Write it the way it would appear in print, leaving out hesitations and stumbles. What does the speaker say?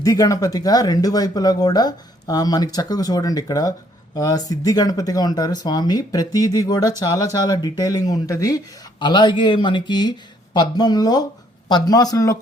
సిద్ధి గణపతిగా రెండు వైపులా కూడా మనకి చక్కగా చూడండి ఇక్కడ సిద్ధి గణపతిగా ఉంటారు స్వామి. ప్రతిదీ కూడా చాలా చాలా డీటెయిలింగ్ ఉంటుంది. అలాగే మనకి పద్మంలో పద్మాసనంలో.